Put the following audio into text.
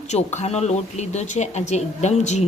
ચોખાનો લોટ લીધો છે. આજે એકદમ ઝીણો.